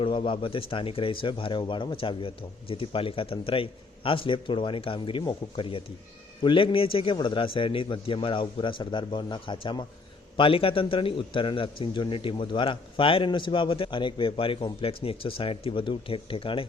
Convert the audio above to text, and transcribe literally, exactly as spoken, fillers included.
તોડવા બાબતે સ્થાનિક રહીશોએ ભારે હોબાળો મચાવ્યો હતો, જેથી પાલિકા તંત્રએ આ સ્લેબ તોડવાની કામગીરી મોકૂફ કરી હતી. ઉલ્લેખનીય છે કે વડોદરા શહેરની મધ્યમાં રાવપુરા સરદાર ભવનના ખાંચામાં પાલિકા તંત્રની ઉત્તર અને દક્ષિણ ઝોનની ટીમો દ્વારા ફાયર એનઓસી બાબતે અનેક વેપારી કોમ્પ્લેક્સની એકસો સાહીઠથી વધુ ઠેક ઠેકાણે.